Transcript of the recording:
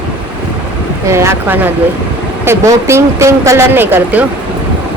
એ રાખવાના જ હોય. એ બહુ pink pink colour નહીં કરતી હો.